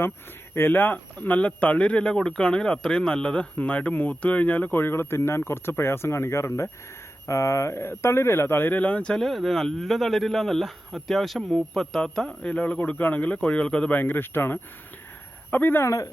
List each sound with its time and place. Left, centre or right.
0.5 s speech: left
9.2 s speech: centre
14.0 s speech: left
15.8 s speech: left